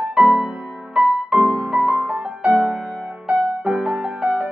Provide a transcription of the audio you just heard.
(no speech)